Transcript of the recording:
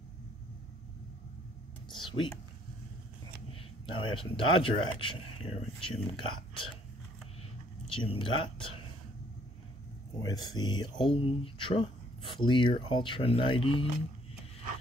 Sweet. Now we have some Dodger action here with Jim Gott. Jim Gott with the Ultra Fleer Ultra 90.